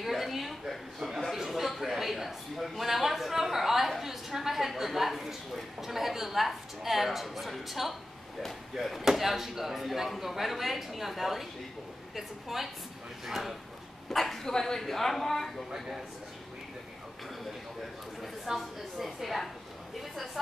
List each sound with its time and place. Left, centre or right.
0.0 s a woman's voice: centre
1.3 s a sound: centre
4.0 s a woman's voice: centre
14.1 s speech: centre
14.5 s speech: centre
18.5 s speech: centre